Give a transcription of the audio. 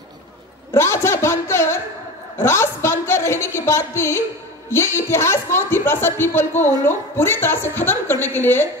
राजा बनकर, राज बनकर रहने के बाद भी ये इतिहास को, तिपरासा पीपल को वो लोग पूरी तरह से खत्म करने के लिए।